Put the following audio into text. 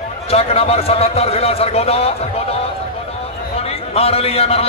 चक number 77 जिला सरगोधा। मार अली अमर।